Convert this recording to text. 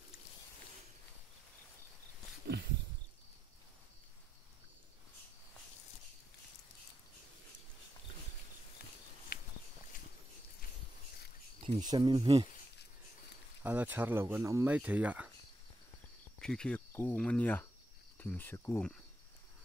Thingsemim hi ala chhar lo kan awm mai thei a, khi khi kung ania, thingse kung.